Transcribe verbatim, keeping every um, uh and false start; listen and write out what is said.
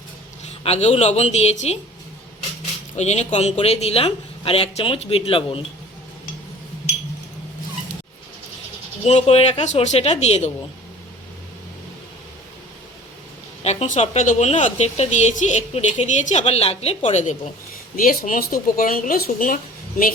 আগেও লবণ দিয়েছি, ওই জন্য কম করে দিলাম। আর এক চামচ বিট লবণ। গুঁড়ো করে রাখা সর্ষেটা দিয়ে দেবো। এখন সবটা দেবো না, অর্ধেকটা দিয়েছি, একটু রেখে দিয়েছি, আবার লাগলে পরে দেবো। দিয়ে সমস্ত উপকরণগুলো শুকনো মেখে।